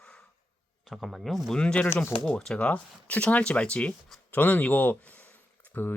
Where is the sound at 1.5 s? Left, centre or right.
Centre.